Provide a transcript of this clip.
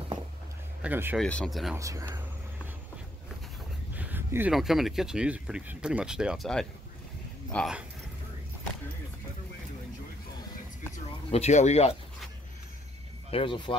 I'm going to show you something else here. You usually don't come in the kitchen. You usually pretty much stay outside. But yeah, we got, there's a fly.